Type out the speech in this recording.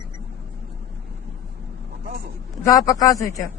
Показывал? Да, показывайте.